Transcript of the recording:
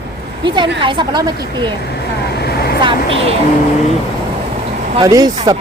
พี่เจนขายสับปะรดมากี่ปี3 ปี อันนี้สับ